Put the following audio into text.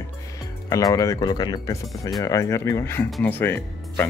A la hora de colocarle peso, pues allá arriba no se